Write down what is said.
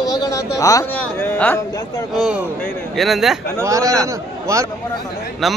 ಏನಂದೆ? ನಮ್ಮ.